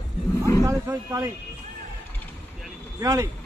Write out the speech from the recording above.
4841, 42।